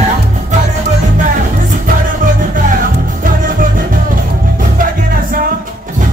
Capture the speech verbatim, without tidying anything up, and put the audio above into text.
Pas de bonne humeur, je suis pas de bonne humeur, pas de bonne humeur, pas de l'argent.